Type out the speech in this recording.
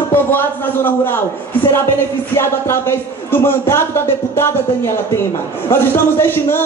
Povoados na zona rural, que será beneficiado através do mandato da deputada Daniela Tema. Nós estamos destinando